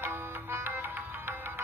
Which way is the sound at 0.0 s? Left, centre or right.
Right.